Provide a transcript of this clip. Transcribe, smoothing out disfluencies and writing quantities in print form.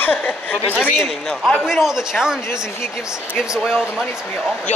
I'm just kidding, no. I win all the challenges and he gives away all the money to me. All.